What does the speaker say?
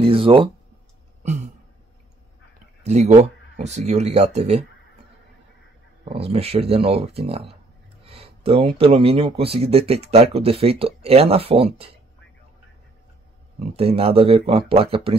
Ligou, conseguiu ligar a TV. Vamos mexer de novo aqui nela. Então, pelo mínimo, consegui detectar que o defeito é na fonte. Não tem nada a ver com a placa.